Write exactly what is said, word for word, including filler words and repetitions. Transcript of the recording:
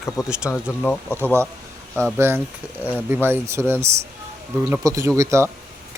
প্রতিষ্ঠানের জন্য অথবা ব্যাংক, বিমা, ইন্স্যুরেন্স, বিভিন্ন প্রতিযোগিতা।